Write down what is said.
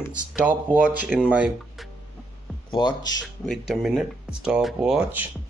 Stopwatch in my watch. Wait a minute. Stopwatch.